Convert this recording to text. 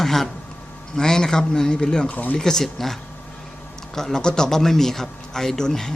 หัสไหมนะครับนี่เป็นเรื่องของลิขสิทธิ์นะ ก็เราก็ตอบว่าไม่มีครับ I don't.